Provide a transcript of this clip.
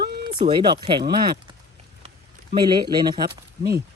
สวยดอกแข็งมาก ไม่เละเลยนะครับ นี่